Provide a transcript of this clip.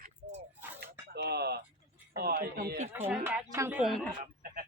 ก็ เป็นความคิดของช่างพงค่ะ